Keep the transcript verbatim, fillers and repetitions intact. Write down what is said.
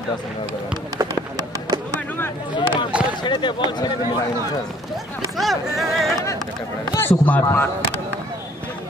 Sukumar.